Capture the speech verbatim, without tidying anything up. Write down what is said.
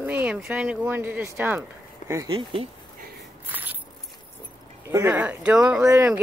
Me, I'm trying to go under the stump. You're not, don't let him get.